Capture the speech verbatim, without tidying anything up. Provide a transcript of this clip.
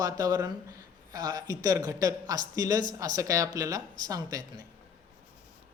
वातावरण, इतर घटक असतीलच असं काय आपल्याला सांगता येत नाही.